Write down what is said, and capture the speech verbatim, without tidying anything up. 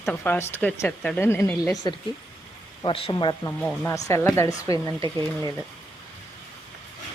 ఫాస్ట్గా వచ్చేస్తాడు. నేను వెళ్ళేసరికి వర్షం పడుతున్నాము. నా సెల్ల తడిసిపోయిందంటే ఏం లేదు.